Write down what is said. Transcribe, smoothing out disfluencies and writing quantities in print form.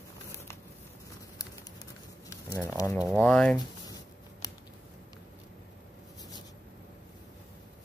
And then on the line.